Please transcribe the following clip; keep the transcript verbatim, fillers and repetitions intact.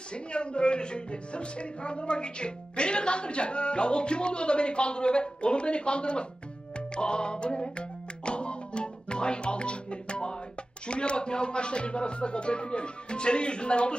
Senin yanında öyle söyleyecek. Sırf seni kandırmak için. Beni mi kandıracak? Ya o kim oluyor da beni kandırıyor be? Onun beni kandırmaz. Aa bu ne be? Aa, vay alçak herif vay. Şuraya bak ya, kaçla göz arasında gofretimi yemiş. Senin yüzünden oldu.